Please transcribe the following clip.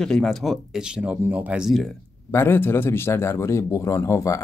قیمت ها اجتناب ناپذیره. برای اطلاعات بیشتر درباره بحران ها و.